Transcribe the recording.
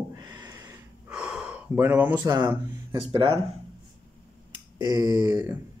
Bueno, vamos a esperar.